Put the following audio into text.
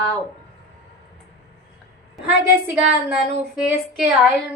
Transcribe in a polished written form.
Hi guys, ಈಗ ನಾನು ಫೇಸ್ಗೆ oil.